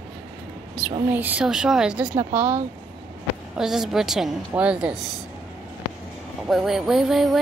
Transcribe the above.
This one is so short. Is this Nepal? Or is this Britain? What is this? Oh, wait, wait, wait, wait, wait.